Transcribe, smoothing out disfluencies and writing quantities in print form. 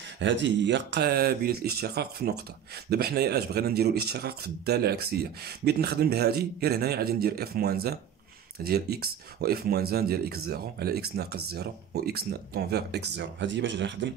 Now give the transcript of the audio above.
هذه هي قابلية الاشتقاق في نقطة. دابا حنايا اش بغينا نديرو؟ الاشتقاق في الدالة العكسيه. بغيت نخدم بهذه، غير هنايا غادي ندير f moins 1 ديال x و f moins 1 ديال x 0 على x ناقص 0 و x tend vers x 0. هذه باش نخدم.